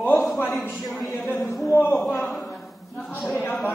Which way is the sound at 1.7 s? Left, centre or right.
Left.